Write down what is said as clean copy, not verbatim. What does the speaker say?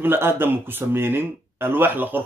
Ibna Aadam ku sameynin alwaax la qor.